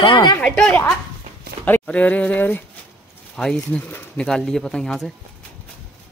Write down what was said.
अरे हटो यार। अरे अरे अरे अरे अरे भाई इसने निकाल लिए पतंग यहाँ से।